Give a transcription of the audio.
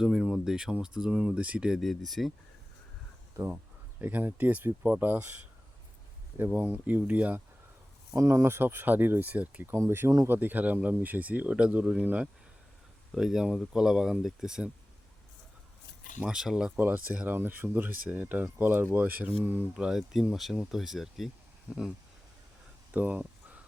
জমির মধ্যেই, সমস্ত জমির মধ্যে ছিটিয়ে দিয়ে দিছি। তো এখানে টিএসপি, পটাশ এবং ইউরিয়া, অন্যান্য সব সারই রয়েছে আর কি, কম বেশি অনুপাতিক হারে আমরা মিশাইছি, ওটা জরুরি নয়। তো এই যে আমাদের কলা বাগান দেখতেছেন, মাশাল্লাহ কলার চেহারা অনেক সুন্দর হয়েছে। এটা কলার বয়সের প্রায় 3 মাসের মতো হয়েছে আর কি। তো।